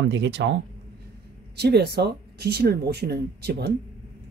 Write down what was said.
되겠죠. 집에서 귀신을 모시는 집은